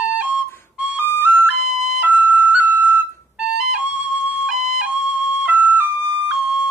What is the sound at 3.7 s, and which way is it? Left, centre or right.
Flute, centre.